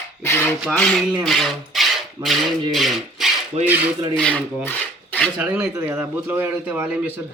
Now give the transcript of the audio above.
ఇప్పుడు పాలు మిగిలినాయి అనుకో, మనం ఏం చేయలేము. పోయి బూతులు అడిగినాం అనుకో, అంటే సడన్గా అవుతుంది కదా. బూత్లో పోయి అడిగితే వాళ్ళు ఏం చేస్తారు?